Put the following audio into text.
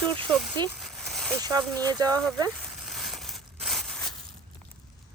প্রচুর সবজি, এসব নিয়ে যাওয়া হবে।